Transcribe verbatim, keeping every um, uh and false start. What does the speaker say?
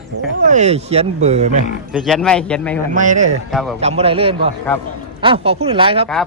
โอ้ยเขียนเบอร์ไหม จะเขียนไหมเขียนไหม ไม่ได้ ครับผม จำบ่ได้เล่นบ่ ครับ อ้าวขอบคุณหลายครับ ครับ